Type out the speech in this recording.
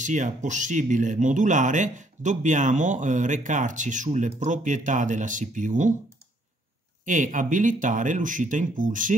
Sia possibile modulare, dobbiamo recarci sulle proprietà della CPU e abilitare l'uscita impulsi.